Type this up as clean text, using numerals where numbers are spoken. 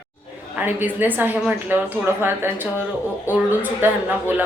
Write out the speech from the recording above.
आणि बिझनेस आहे म्हटल्यावर थोडंफार त्यांच्यावर ओरडूनसुद्धा ह्यांना बोलावं.